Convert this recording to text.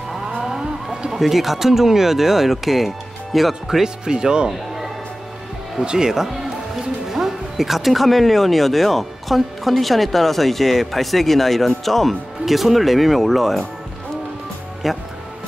여기 같은 종류여도요. 이렇게 얘가 graceful이죠. 뭐지 얘가? 같은 카멜레온이어도요. 컨디션에 따라서 이제 발색이나 이런 점 이렇게 손을 내밀면 올라와요. 야.